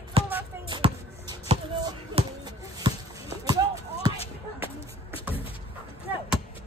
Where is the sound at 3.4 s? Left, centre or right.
Centre.